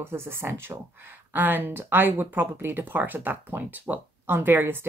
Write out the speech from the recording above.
Is essential. And I would probably depart at that point, well, on various